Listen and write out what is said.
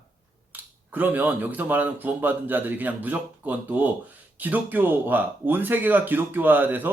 그러면 여기서 말하는 구원받은 자들이 그냥 무조건 또 기독교화, 온 세계가 기독교화돼서